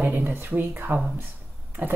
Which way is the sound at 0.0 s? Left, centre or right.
Right.